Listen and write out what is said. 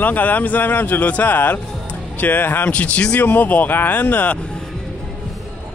الان قدم می‌زنم می‌رم جلوتر که همچی چیزی رو ما واقعا.